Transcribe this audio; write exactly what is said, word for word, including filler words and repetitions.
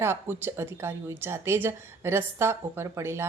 ઉચ્ચ અધિકારીઓએ જાતે જ રસ્તા ઉપર પડેલા.